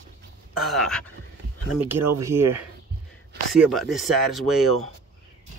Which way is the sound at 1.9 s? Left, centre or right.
Right.